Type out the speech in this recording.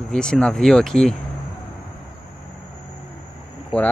Vi esse navio aqui.